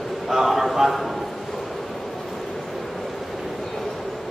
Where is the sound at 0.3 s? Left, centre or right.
Centre.